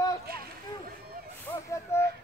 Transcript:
Vastzetten.